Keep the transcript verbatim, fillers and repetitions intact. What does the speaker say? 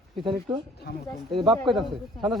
পিছনে একটু এই যে বাপ কইতাছে।